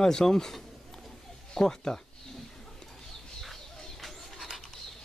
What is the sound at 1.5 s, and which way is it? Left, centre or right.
Speech, centre.